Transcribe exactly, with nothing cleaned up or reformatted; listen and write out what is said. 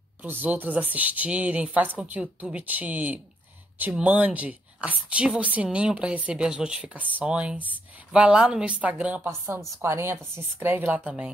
Para os outros assistirem, faz com que o YouTube te, te mande, ativa o sininho para receber as notificações. Vai lá no meu Instagram, Passando dos quarenta, se inscreve lá também.